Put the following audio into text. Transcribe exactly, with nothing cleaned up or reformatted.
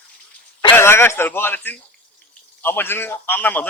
Evet arkadaşlar, bu aletin amacını anlamadım.